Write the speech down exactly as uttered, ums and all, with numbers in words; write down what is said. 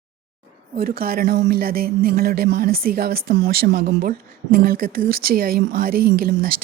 ഒരു കാരണവുമില്ലാതെ നിങ്ങളുടെ മാനസികാവസ്ഥ മോശമാകുമ്പോൾ നിങ്ങൾക്ക് തീർച്ചയായും ആരെയെങ്കിലും നഷ്ട.